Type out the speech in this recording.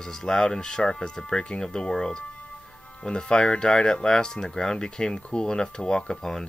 As loud and sharp as the breaking of the world. When the fire died at last and the ground became cool enough to walk upon,